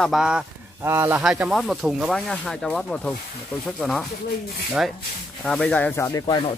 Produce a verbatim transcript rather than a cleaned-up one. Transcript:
Ba à, là hai trăm oát một thùng các bác nhá, hai trăm oát một thùng công suất của nó. Đấy. À, bây giờ em sẽ đi quay nội.